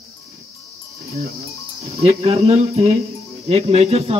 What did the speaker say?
एक कर्नल थे, एक मेजर साहब।